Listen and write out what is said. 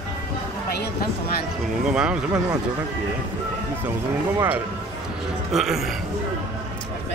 Ma io intanto mangio. Sul lungomare, mangio, mangio tranquillo. Qui siamo sul lungomare.